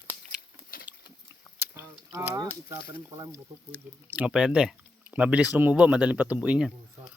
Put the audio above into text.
Ah, itatanim pala yung buto pwede. O, pwede. Mabilis lumubo, madaling patubuin yan.